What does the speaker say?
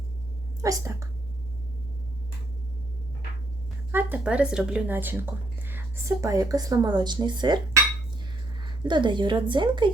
Ось так. А тепер зроблю начинку. Всипаю кисломолочний сир, додаю родзинки.